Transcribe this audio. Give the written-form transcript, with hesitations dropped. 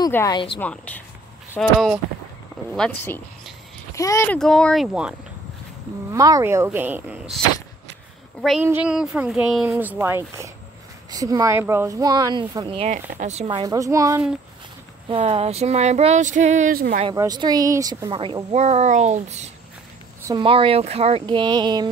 Guys want. So, let's see. Category 1, Mario games. Ranging from games like Super Mario Bros. 1, from the Super Mario Bros. 1, Super Mario Bros. 2, Super Mario Bros. 3, Super Mario World, some Mario Kart games.